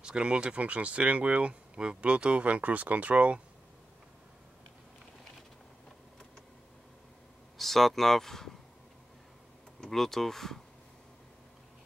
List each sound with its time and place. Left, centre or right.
0.0 s speech: centre
7.5 s speech: centre
9.8 s speech: centre